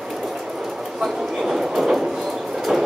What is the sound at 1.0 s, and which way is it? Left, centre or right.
Train, centre.